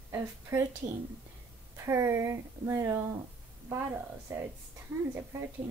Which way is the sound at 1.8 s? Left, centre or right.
Right.